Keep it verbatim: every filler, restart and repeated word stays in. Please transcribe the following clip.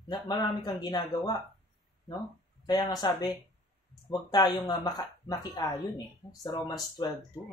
Na, marami kang ginagawa, no? Kaya nga sabi, huwag tayong uh, maka, makiayon eh. Sa Romans twelve two.